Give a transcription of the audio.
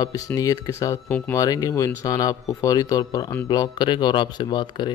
आप इस नीयत के साथ फूंक मारेंगे, वो इंसान आपको फौरी तौर पर अनब्लॉक करेगा और आपसे बात करेगा।